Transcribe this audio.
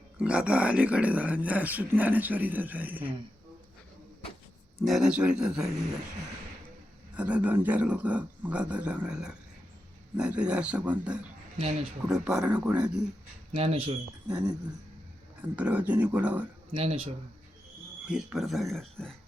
गाथा अलीकडे झाला जास्त, ज्ञानेश्वरीच आहे. ज्ञानेश्वरीच आहे जास्त. आता दोन चार लोक गाथा सांगायला लागले, नाही तर जास्त कोणता? ज्ञानेश्वर. कुठे पारणं कोणाची? ज्ञानेश्वर. ज्ञानेश्वरी. आणि प्रवचनी कोणावर? ज्ञानेश्वर. हीच प्रथा जास्त आहे.